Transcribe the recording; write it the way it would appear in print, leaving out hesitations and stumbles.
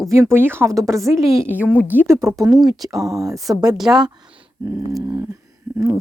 Він поїхав до Бразилії, і йому діти пропонують себе для ну,